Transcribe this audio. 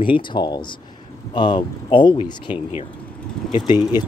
Maytals always came here. If